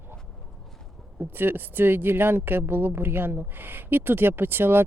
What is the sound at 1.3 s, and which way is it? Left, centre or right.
Speech, right.